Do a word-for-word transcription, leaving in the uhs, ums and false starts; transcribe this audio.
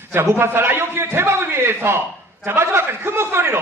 자, 무파사 라이온킹의 대박을 위해서 자, 마지막까지 큰 목소리로.